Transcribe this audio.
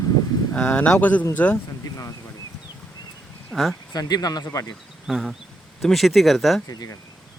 नाव कसं तुमचं? संदीप नानासो पाटील. हां. संदीप नानासो पाटील. हां हां तुम्ही शेती करता? शेती करता.